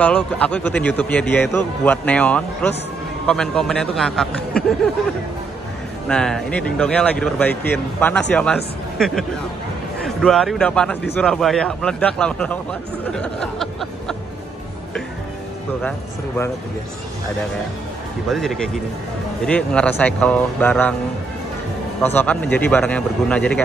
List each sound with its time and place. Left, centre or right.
0.0 s a man's voice: centre
6.0 s a man's voice: centre
18.3 s a man's voice: centre
22.0 s a man's voice: centre